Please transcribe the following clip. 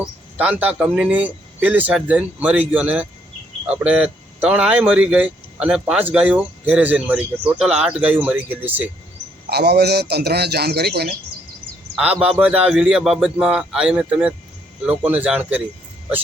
તાનતા કંપનીની પેલી સાઈડ જઈને મરી ગયો અને આપણે ત્રણ આય મરી ગઈ અને પાંચ ગાયો ઘેરે જઈને મરી ગઈ. ટોટલ આઠ ગાયો મરી ગયેલી છે. આ બાબતે તંત્રને જાણ કરી કોઈને? આ બાબત, આ વીડિયા બાબતમાં આ અમે તમે લોકોને જાણ કરી. પછી.